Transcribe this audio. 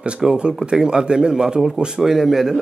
Parce que holko tagi mo arde e men, mataw holko soyni e meɗen.